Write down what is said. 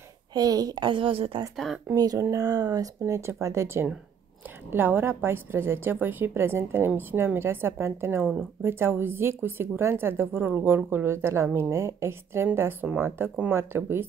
Hei, ați văzut asta? Miruna spune ceva de genul: La ora 14 voi fi prezent în emisiunea Mireasa pe Antena 1. Veți auzi cu siguranță adevărul golgolus de la mine, extrem de asumată, cum ar trebui.